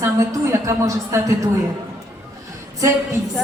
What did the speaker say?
Саме ту, яка може стати дуетом. Це пісня.